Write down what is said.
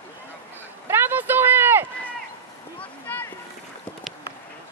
Brawo, Suchy!